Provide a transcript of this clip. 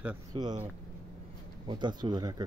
Сейчас сюда давай. Вот отсюда, как.